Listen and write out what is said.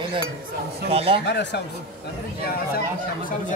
کالا. مرة سوس.